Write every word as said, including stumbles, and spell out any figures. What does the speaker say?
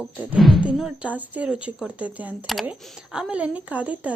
ಹೋಗ್ತೈತಿ ಮತ್ತು ಇನ್ನೂ ಜಾಸ್ತಿ ರುಚಿ ಕೊಡ್ತೈತಿ ಅಂತ ಹೇಳಿ. ಆಮೇಲೆ ಎಣ್ಣೆ ಕಾದಿತ್ತಲ್ಲ.